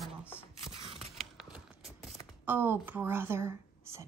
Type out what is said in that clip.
Oh, brother, said